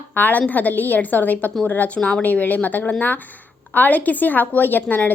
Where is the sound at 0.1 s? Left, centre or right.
Left.